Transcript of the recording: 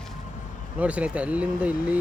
ನೋಡಿ ಸ್ನೇಹಿತರೆ, ಅಲ್ಲಿಂದ ಇಲ್ಲಿ.